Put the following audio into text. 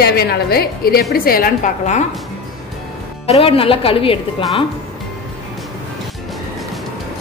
தேவையான அளவு. இது எப்படி செய்யலாம்னு பார்க்கலாம். கருவாடு நல்லா கழுவி எடுத்துக்கலாம்.